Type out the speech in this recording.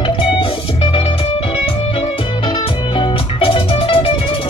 (no speech)